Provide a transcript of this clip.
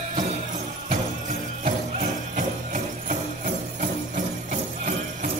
(no speech)